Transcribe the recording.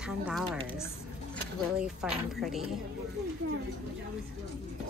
$10. Really fun and pretty.